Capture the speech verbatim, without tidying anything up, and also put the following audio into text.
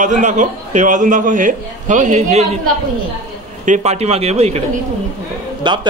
वाजून दाखव, हे वाजून दाखव, हे हो हे हे हे. वाजून दाखव हे. हे पाठीमागे आहे बघ इकडे. इथून इथून. दाब.